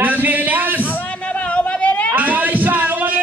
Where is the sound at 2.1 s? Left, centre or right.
Right.